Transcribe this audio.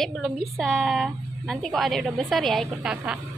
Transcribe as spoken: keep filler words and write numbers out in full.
Belum bisa. Nanti kok adek udah besar ya ikut kakak.